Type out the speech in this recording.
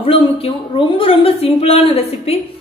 அவ்வளோ முக்கியம். ரொம்ப ரொம்ப சிம்பிளான ரெசிபி.